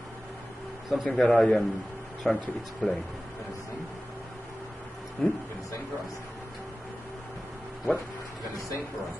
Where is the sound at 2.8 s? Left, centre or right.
Centre.